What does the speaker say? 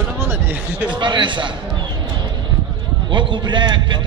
بەڕێزان وەکو برایەک پێت.